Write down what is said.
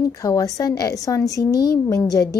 Kawasan akson sini menjadi